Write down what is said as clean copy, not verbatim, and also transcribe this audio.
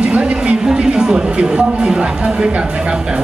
จริงๆแล้วยังมีผู้ที่มีส่วนเกี่ยวข้องอีกหลายท่านด้วยกันนะครับแต่